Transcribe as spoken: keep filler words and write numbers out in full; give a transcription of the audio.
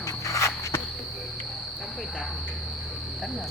Saan ko itak? Tama.